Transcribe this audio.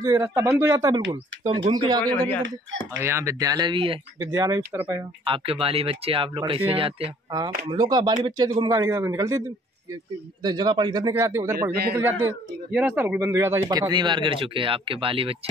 रास्ता बंद हो जाता है बिल्कुल, तो हम घूम के जाते हैं इधर उधर। और यहाँ विद्यालय भी है? विद्यालय उस तरफ है। आपके बाली बच्चे आप लोग कैसे जाते हैं? हाँ, हम लोग का बाली बच्चे तो घूम के निकलते, जगह पर इधर निकल जाते हैं, उधर पर उधर निकल जाते हैं। ये रास्ता बिल्कुल बंद हो जाता है। कितनी बार गिर चुके हैं आपके बाली बच्चे?